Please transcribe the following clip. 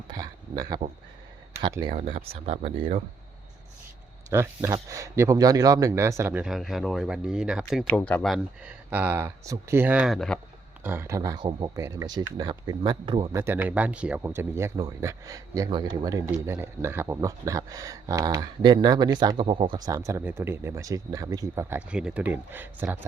ผ่านนะครับผม คัดแล้วนะครับสำหรับวันนี้เนาะ นะครับเดี๋ยวผมย้อนอีกรอบหนึ่งนะสำหรับแนวทางฮานอยวันนี้นะครับ ซึ่งตรงกับวัน ศุกร์ที่ 5 นะครับ ธันวาคม 68สมาชิกนะครับเป็นมัดรวมนะแต่ในบ้านเขียวผมจะมีแยกหน่อยนะแยกหน่อยก็ถือว่าเด่นดีนั่นแหละนะครับผมเนาะนะครับ เด่นนะวันนี้ 3 กับ 6 6 กับ 3สำหรับในตัวเด่นในมาชิกนะครับวิธีปรับก็คือในตัวเด่นสลับ